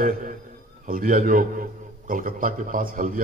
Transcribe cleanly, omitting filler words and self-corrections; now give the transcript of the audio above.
हल्दिया जो कलकत्ता के पास हल्दिया।